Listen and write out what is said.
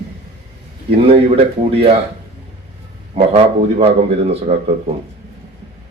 ഇന്ന് ഇവിടെ കൂടിയ മഹാഭൂരിഭാഗം വരുന്ന സഖാക്കൾക്കും.